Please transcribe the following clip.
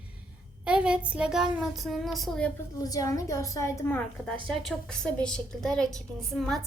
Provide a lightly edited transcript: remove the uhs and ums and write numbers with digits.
Evet, legal matının nasıl yapılacağını gösterdim arkadaşlar. Çok kısa bir şekilde rakibinizi mat.